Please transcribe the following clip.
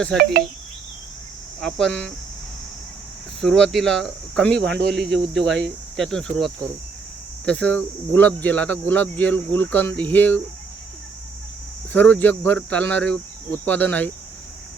साठी आपण सुरुवातीला कमी भांडवली जे उद्योग आहे त्यातून सुरुवात करू. तसं गुलाबजल, आता गुलाबजल, गुलकंद हे सर्व जगभर चालणारे उत्पादन आहे.